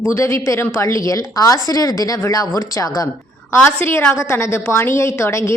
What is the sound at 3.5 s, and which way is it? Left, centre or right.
A woman's voice, left.